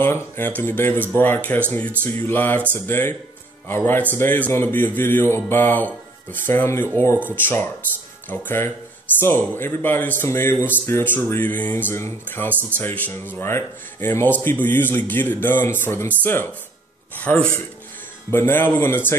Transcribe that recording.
Anthony Davis broadcasting to you live today. All right, today is going to be a video about the family oracle charts. Okay, so everybody is familiar with spiritual readings and consultations, right? And most people usually get it done for themselves. Perfect. But now we're going to take